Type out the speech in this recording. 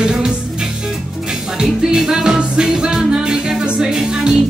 Груз. Побитые бабосы, бананы, кокосы, они.